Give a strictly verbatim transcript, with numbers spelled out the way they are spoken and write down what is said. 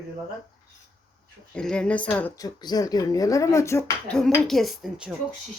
Çok şey. Ellerine sağlık. Çok güzel görünüyorlar ama çok tombul kestin çok. Çok şiş.